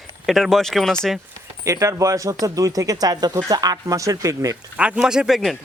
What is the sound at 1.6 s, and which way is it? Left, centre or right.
Speech, right.